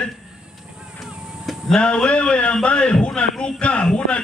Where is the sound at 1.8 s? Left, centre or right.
Left.